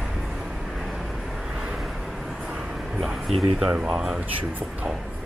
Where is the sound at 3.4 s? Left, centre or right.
Centre.